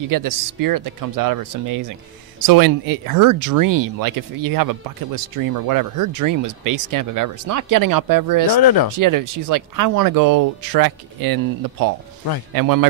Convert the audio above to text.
You get this spirit that comes out of her. It's amazing. So her dream, like if you have a bucket list dream or whatever, her dream was base camp of Everest, not getting up Everest. No. She's like, I want to go trek in Nepal. Right. And when my